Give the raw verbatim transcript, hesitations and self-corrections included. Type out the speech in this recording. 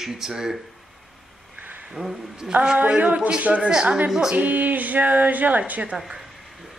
Těšice. No, když pojedu Uh, jo, po staré Těšice, anebo silnici, i ž- Želeč je tak.